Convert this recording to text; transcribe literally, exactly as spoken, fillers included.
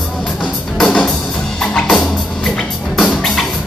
(no speech)